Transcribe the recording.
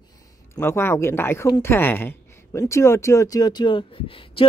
Mà khoa học hiện đại không thể, vẫn chưa.